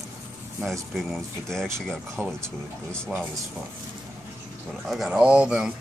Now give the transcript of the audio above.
Nice big ones, but they actually got color to it, but it's loud as fuck. But I got all them.